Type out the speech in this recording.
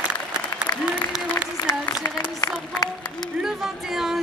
Le numéro 19, Jérémy Sorbon. Le 21,